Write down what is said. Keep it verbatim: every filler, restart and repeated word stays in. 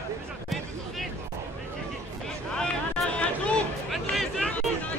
André, sehr gut!